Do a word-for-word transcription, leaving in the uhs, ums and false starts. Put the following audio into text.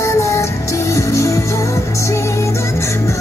헤엄치듯.